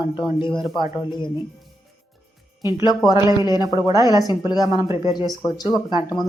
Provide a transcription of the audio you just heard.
అంటూ ఉండేవారు పాటోళ్ళు అని. ఇంట్లో కూరలు అవి లేనప్పుడు కూడా ఇలా సింపుల్గా మనం ప్రిపేర్ చేసుకోవచ్చు. ఒక గంట ముందు.